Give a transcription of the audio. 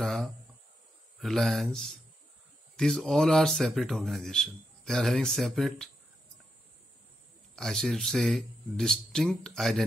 Reliance, these all are separate organizations. They are having separate, I should say, distinct identity.